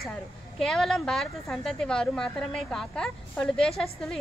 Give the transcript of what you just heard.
కేవలం భారత సంతతి వారు మాత్రమే కాక పలు దేశస్తులు.